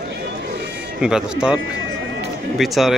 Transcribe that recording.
من بعد الفطار بتاريخ.